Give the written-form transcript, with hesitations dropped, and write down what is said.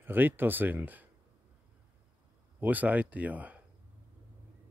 Ritter sind. Wo seid ihr?